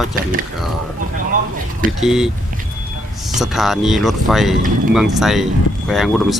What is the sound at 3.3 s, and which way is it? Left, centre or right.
Speech, centre.